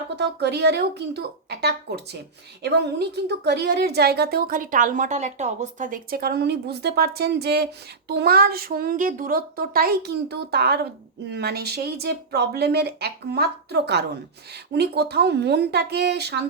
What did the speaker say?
কোথাও ক্যারিয়ারেও কিন্তু অ্যাটাক করছে এবং উনি কিন্তু ক্যারিয়ারের জায়গাতেও খালি টালমাটাল একটা অবস্থা দেখছে, কারণ উনি বুঝতে পারছেন যে তোমার সঙ্গে দূরত্বটাই কিন্তু তার মানে সেই যে প্রবলেমের একমাত্র কারণ। উনি কোথাও মনটাকে শান্ত।